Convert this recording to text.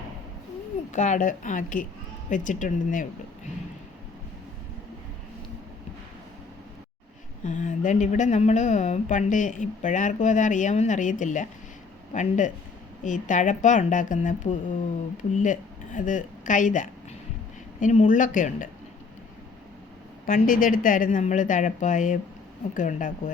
കാട് ആക്കി വെച്ചിട്ടുണ്ടെന്നേ ഉള്ളൂ. അതുകൊണ്ട് ഇവിടെ നമ്മൾ പണ്ട്, ഇപ്പോഴാർക്കും അതറിയാമെന്നറിയത്തില്ല, പണ്ട് ഈ തഴപ്പ ഉണ്ടാക്കുന്ന പുല്ല്, അത് കൈത, അതിന് മുള്ളൊക്കെ ഉണ്ട്. പണ്ട് ഇതെടുത്തായിരുന്നു നമ്മൾ തഴപ്പായ ഒക്കെ ഉണ്ടാക്കുക.